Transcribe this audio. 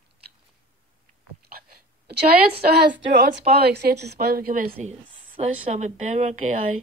Giant Star has their own spawn like Santa Spawn Community slash summon Bedrock AI.